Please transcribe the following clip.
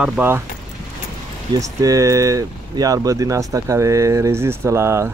Iarba este iarbă din asta care rezistă la